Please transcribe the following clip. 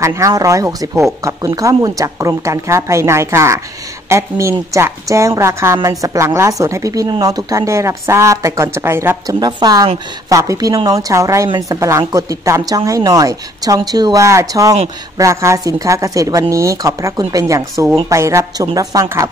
2566 ขอบคุณข้อมูลจากกรมการค้าภายในค่ะ แอดมินจะแจ้งราคามันสำปะหลังล่าสุดให้พี่ๆน้องๆทุกท่านได้รับทราบ แต่ก่อนจะไปรับชมรับฟัง ฝากพี่ๆน้องๆชาวไร่มันสำปะหลังกดติดตามช่องให้หน่อย ช่องชื่อว่าช่องราคาสินค้าเกษตรวันนี้ ขอบพระคุณเป็นอย่างสูงไปรับชมรับฟังข่าว